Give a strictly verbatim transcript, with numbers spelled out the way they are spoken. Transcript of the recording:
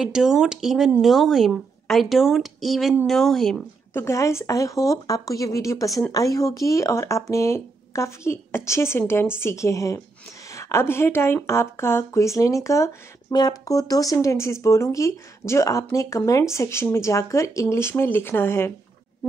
I don't even know him. I don't even know him. तो guys, I hope आपको ये video पसंद आई होगी और आपने काफ़ी अच्छे सेंटेंस सीखे हैं। अब है टाइम आपका क्विज़ लेने का। मैं आपको दो सेंटेंसेस बोलूँगी जो आपने कमेंट सेक्शन में जाकर इंग्लिश में लिखना है।